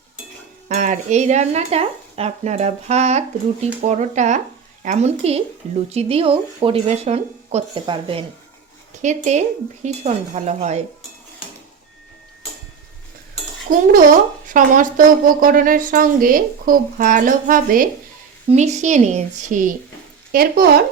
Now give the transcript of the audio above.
আর এই রান্নাটা আপনারা ভাত, রুটি, পরোটা, এমনকি লুচি দিয়েও পরিবেশন করতে পারবেন। খেতে ভীষণ ভালো হয়। কুমড়ো সমস্ত উপকরণের সঙ্গে খুব ভালোভাবে মিশিয়ে নিয়েছি। এরপর